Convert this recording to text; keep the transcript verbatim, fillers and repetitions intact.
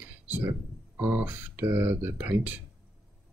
So after the paint,